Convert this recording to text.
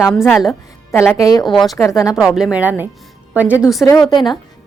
काम झालं, त्याला काही वॉश करताना प्रॉब्लेम येणार नाही. पण जे दुसरे होते ना.